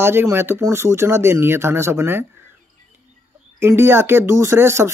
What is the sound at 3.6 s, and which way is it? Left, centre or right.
Speech, right.